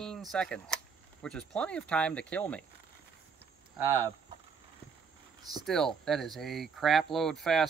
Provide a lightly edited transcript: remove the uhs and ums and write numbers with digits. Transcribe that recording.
Seconds, which is plenty of time to kill me. Still, that is a crap load faster.